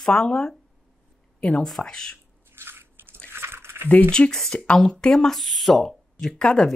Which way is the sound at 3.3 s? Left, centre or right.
Right.